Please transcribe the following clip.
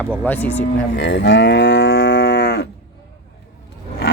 บวก140นะครับ